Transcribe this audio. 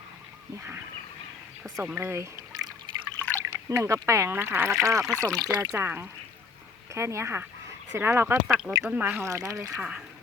นี่ค่ะ ผสมเลย หนึ่งกระแป๋งนะคะ แล้วก็ผสมเจือจาง แค่นี้ค่ะ เสร็จแล้วเราก็ตักรดต้นไม้ของเราได้เลยค่ะ